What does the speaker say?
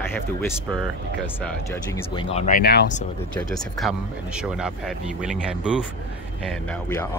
I have to whisper because judging is going on right now. So the judges have come and shown up at the Willingham booth, and we are